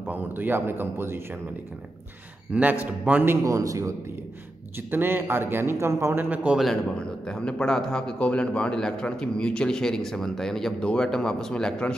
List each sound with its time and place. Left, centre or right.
0.0 s a man's voice: right
2.5 s a man's voice: right
3.4 s a man's voice: right
4.9 s speech: right
6.1 s speech: right
6.6 s speech: centre